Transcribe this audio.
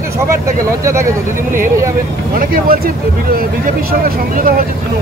সবার থাকে, লজ্জা থাকে তো, দিদিমণি হেরে যাবে। অনেকে বলছে বিজেপির সঙ্গে সমঝোতা হয়েছে।